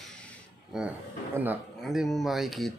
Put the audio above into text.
Anak, hindi mo makikita.